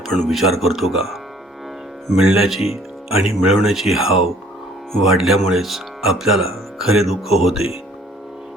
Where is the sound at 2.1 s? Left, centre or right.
Centre.